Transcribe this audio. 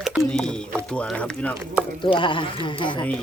นี่เอาตัวนะครับพี่น้อง ตัว ใส่